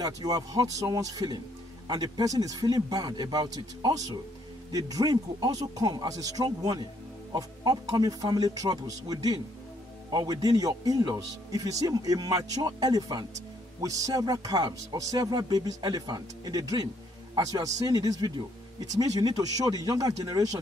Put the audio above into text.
That you have hurt someone's feeling and the person is feeling bad about it. Also, the dream could also come as a strong warning of upcoming family troubles within or within your in-laws. If you see a mature elephant with several calves or several babies elephant in the dream, as you are seeing in this video, it means you need to show the younger generation.